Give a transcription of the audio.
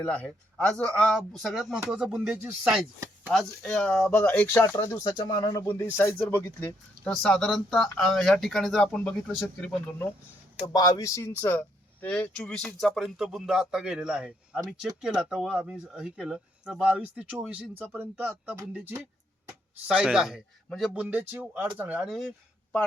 आहे. आज सगळ्यात महत्वाचं बुंद्याची साईज आज बघा, 118 दिवसाच्या मानानं बुंदीची साईज जर बघितली तर साधारणतः ह्या ठिकाणी जर आपण बघितलं शेतकरी बंधूंनो, तर 22 इंच ते 24 इंचापर्यंत बुंदा आता गेलेला आहे. आम्ही चेक केला तेव्हा आम्ही हे केलं तर 22 ते 24 इंचापर्यंत आता बुंदीची साईज Size. आहे. म्हणजे बुंद्याची वाढ चांगली आणि.